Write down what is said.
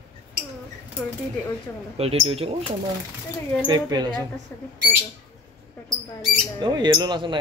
Goldi di ujung tuh. Goldi di ujung, oh sama Itu yellow dari PP langsung. Atas tadi tuh. Udah kembali lagi. Oh, yellow langsung naik.